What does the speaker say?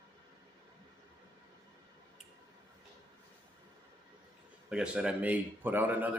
Like I said, I may put out another